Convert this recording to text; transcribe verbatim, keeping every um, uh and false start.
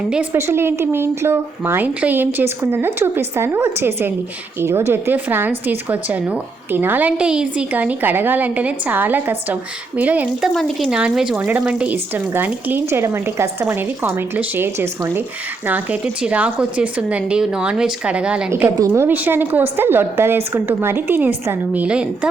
Sunday special ఏంటి మీ ఇంట్లో? మా ఇంట్లో ఏం చేసుకుందన్నో చూపిస్తాను, వచ్చేసేయండి. ఈరోజైతే ఫ్రాన్స్ తీసుకొచ్చాను. తినాలంటే ఈజీ, కానీ కడగాలంటేనే చాలా కష్టం. మీలో ఎంతమందికి నాన్ వెజ్ వండడం అంటే ఇష్టం, కానీ క్లీన్ చేయడం అంటే కష్టం అనేది కామెంట్లో షేర్ చేసుకోండి. నాకైతే చిరాకు వచ్చేస్తుందండి నాన్ వెజ్ కడగాలంటే. ఇక తినే విషయానికి వస్తే లొట్టలు వేసుకుంటూ మరీ తినేస్తాను. మీలో ఎంత